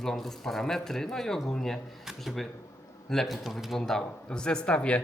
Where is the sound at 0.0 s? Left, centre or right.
Centre.